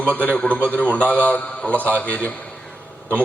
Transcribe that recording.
കുടുംബത്തിനും ഉണ്ടാകാൻ ഉള്ള സാഹചര്യം.